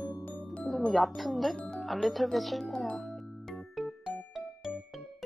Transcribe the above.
너무 얕은데? A little bit 실패야.